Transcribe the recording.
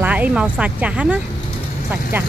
ឡាអីមកសាច់ចាស់ណាសាច់ចាស់។